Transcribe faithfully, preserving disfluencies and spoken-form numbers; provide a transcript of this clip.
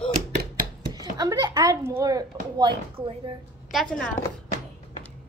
I'm gonna add more white glitter. That's enough.